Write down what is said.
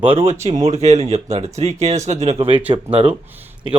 బరువు వచ్చి 3 కేజీలు అని చెప్తున్నాడు. 3 కేజెస్గా దీని యొక్క వెయిట్ చెప్తున్నారు. ఇక.